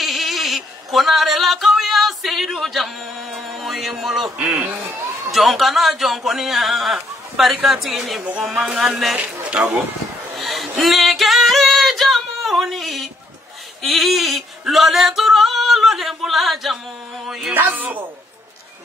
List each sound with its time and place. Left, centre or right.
0.0 s a sound: centre
3.6 s speech: centre
4.4 s a man's voice: centre
5.3 s speech: centre
9.1 s a man's voice: centre
10.3 s singing: centre
13.8 s male singing: centre
17.3 s a sound: centre
17.7 s a man's voice: right